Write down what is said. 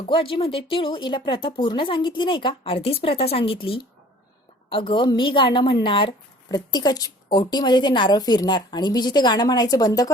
अगो आजी म्हणते, तिळू, हिला प्रथा पूर्ण सांगितली नाही का? अर्धीच प्रथा सांगितली. अगं मी गाणं म्हणणार, प्रत्येकाच ओटीमध्ये ते नारळ फिरणार आणि मी जिथे गाणं म्हणायचं बंद.